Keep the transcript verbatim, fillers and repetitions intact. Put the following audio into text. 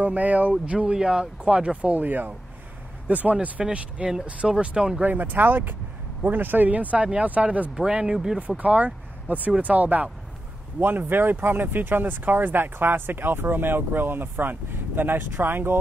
Romeo Giulia Quadrifoglio. This one is finished in Silverstone Gray Metallic. We're gonna show you the inside and the outside of this brand new beautiful car. Let's see what it's all about. One very prominent feature on this car is that classic Alfa Romeo grille on the front. That nice triangle.